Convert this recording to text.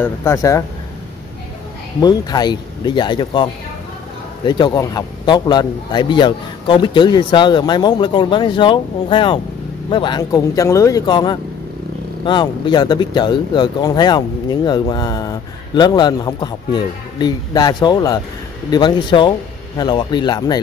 Ta sẽ mướn thầy để dạy cho con, để cho con học tốt lên. Tại bây giờ con biết chữ sơ sơ rồi mai mốt lại con bán số, con thấy không? Mấy bạn cùng trang lứa với con á, phải không? Bây giờ người ta biết chữ rồi con thấy không? Những người mà lớn lên mà không có học nhiều, đi đa số là đi bán cái số hay là hoặc đi làm cái này.